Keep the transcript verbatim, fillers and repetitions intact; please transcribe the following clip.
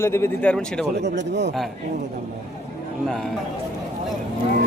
দেবে দিতে পারবেন সেটা বলেন। হ্যাঁ, না।